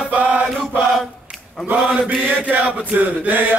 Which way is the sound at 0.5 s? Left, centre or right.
Centre.